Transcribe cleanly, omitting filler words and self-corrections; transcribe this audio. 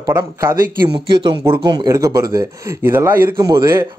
படம் கதைக்கு முக்கியத்துவம் கொடுக்கும் எடுக்கப்படுது. இதெல்லாம் இருக்கும்போது.